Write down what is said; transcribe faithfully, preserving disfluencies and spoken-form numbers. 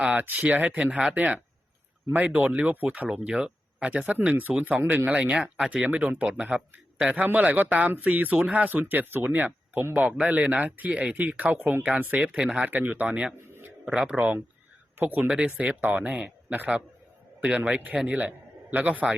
เชียร์ให้เทนฮาร์ดเนี่ย ไม่โดนลิเวอร์พูลถล่มเยอะ อาจจะสักหนึ่งศูนย์ สองหนึ่งอะไรเงี้ยอาจจะยังไม่โดนปลดนะครับ แต่ถ้าเมื่อไหร่ก็ตาม สี่ศูนย์ ห้าศูนย์ เจ็ดศูนย์ เนี่ย ผมบอกได้เลยนะ ที่ไอ้ที่เข้าโครงการ save เทนฮาร์ดกันอยู่ตอนนี้ รับรอง พวกคุณไม่ได้ save ต่อแน่นะครับ เตือนไว้แค่นี้แหละ แล้วก็ฝาก